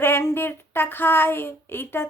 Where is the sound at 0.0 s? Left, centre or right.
Left.